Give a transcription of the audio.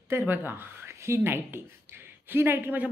तर बघा, ही नाईटी माझ्या.